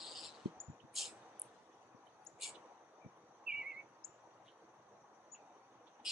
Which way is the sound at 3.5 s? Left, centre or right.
Centre.